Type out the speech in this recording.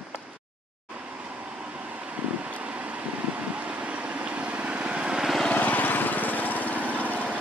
(no speech)